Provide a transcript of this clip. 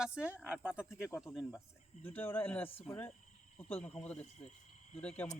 বাঁচে আর পাতা থেকে কতদিন বাঁচে, দুটো ওরা অ্যানালাইসিস করে উৎপাদন ক্ষমতা দেখছে দুটাই কেমন।